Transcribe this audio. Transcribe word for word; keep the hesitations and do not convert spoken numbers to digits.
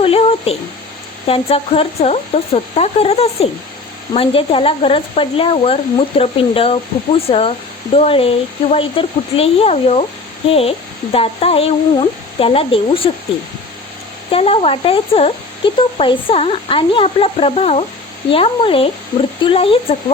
ठेवले होते. त्यांचा खर्च तो स्वतः करत असे. म्हणजे त्याला गरज पडल्यावर मूत्रपिंड, फुफ्फुसं, डोळे किंवा इतर कुठलेही अवयव हे दाता येऊन त्याला देऊ शकतील. त्याला वाटायचं की तो पैसा आणि आपला प्रभाव यामुळे मृत्यूलाही चकवा.